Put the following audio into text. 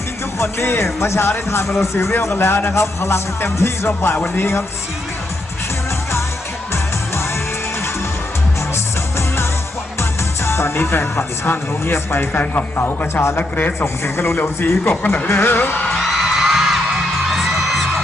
ยิ่งทุกคนนี่เมื่อเช้าได้ทานมาโลซีเรียลกันแล้วนะครับ พลังเต็มที่สำหรับบ่ายวันนี้ครับ ตอนนี้แฟนคลับอีกข้างเขาเงียบไปแฟนคลับเต๋ากระชาและเกรซส่งเสียงกันเร็วๆสีกบกันหน่อยเร็ว